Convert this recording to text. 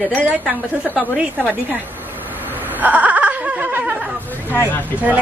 ดี๋ยวได้ตังค์ไปซื้อสตรอเบอรี่สวัสดีค่ะ ใช่เชิญเลย。